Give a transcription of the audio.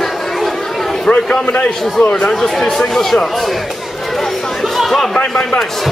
Throw combinations, Laura. Don't just do single shots. Come on, bang, bang, bang.